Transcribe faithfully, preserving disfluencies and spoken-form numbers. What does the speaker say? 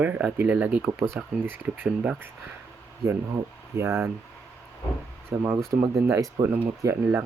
At ilalagay ko po sa aking description box. Yan ho, yan. Sa mga gusto magnanais po ng mutya na lang.